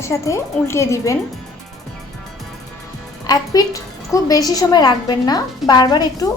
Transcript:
সাথে উল্টিয়ে দিবেন। এক পিঠ খুব বেশি সময় রাখবেন না, বারবার একটু।